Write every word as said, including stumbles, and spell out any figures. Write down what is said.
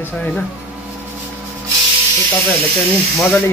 होइन। तपाईँहरूले चाहिँ नि मजाले।